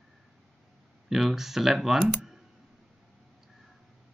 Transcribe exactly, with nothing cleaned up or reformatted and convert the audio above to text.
You select one.